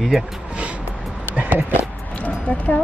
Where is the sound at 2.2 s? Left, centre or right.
Left.